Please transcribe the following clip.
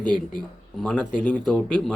ఏంటి, మన తెలివితోటి.